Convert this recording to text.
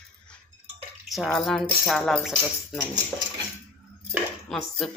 చాలా అంటే చాలా అలసట వస్తుందండి. మస్తు.